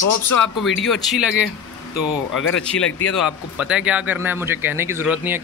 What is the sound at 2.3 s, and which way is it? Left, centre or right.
Speech, left.